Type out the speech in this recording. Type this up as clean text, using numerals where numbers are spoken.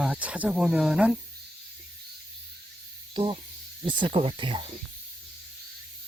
찾아보면은 또 있을 것 같아요.